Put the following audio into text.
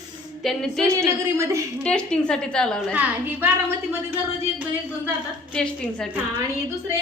त्यांनी testing सूर्यनगरीमध्ये testing साठी चालवलाय. हा, ही बारामतीमध्ये दररोज एक दोन एक दोन जातात. टेस्टिंग साठी. हा, आणि दुसरे.